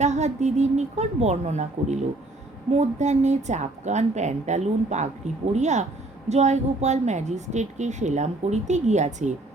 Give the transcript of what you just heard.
তাহার দিদির নিকট বর্ণনা করিল। মধ্যাহ্নে চাপকান প্যান্টালুন পাগড়ি পরিয়া জয়গোপাল ম্যাজিস্ট্রেটকে সেলাম করিতে গিয়াছে।